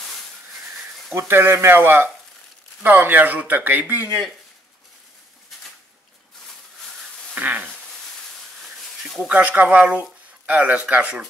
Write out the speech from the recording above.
Cu telemeaua, Doamne ajută că-i bine. Și cu cașcavalul, alea cașuri.